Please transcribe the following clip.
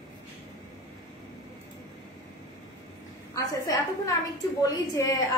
আচ্ছা, তো এতক্ষণ আমি একটু বলি যে